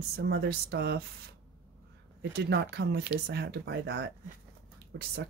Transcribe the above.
Some other stuff. It did not come with this. I had to buy that, which sucks.